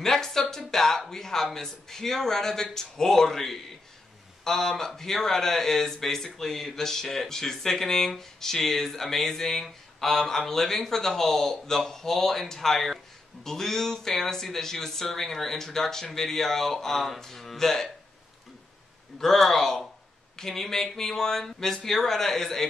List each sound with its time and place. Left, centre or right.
0.0 s speech: centre
19.1 s speech: centre